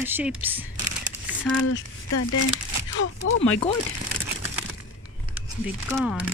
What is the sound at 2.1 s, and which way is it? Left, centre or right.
Speech, left.